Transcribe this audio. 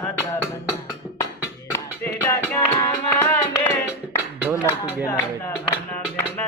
ڈھولک کوں گھن آوے۔